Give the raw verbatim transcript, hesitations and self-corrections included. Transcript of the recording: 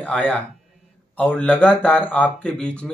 आया और लगातार आपके बीच में।